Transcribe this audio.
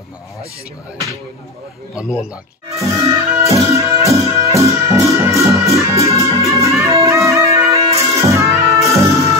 བ་ལོ་ལགས།